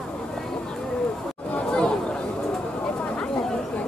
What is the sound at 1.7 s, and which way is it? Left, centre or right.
Chatter, centre.